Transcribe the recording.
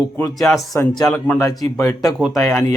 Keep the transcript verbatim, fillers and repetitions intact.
गोकुळच्या संचालक मंडळाची बैठक होत आहे आणि.